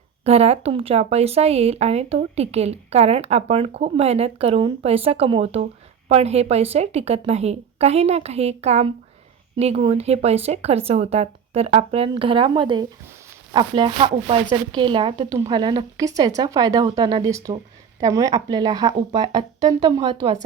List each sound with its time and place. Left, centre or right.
0.3 s a woman's voice: right